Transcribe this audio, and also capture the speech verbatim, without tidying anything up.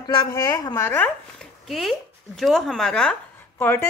मतलब है हमारा कि जो हमारा कॉर्टेक्स।